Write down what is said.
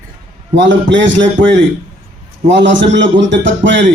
వాళ్ళకు ప్లేస్ లేకపోయేది, వాళ్ళ అసెంబ్లీలో గొంతెత్తకపోయేది.